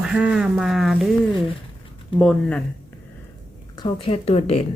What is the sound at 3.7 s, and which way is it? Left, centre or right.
Speech, left.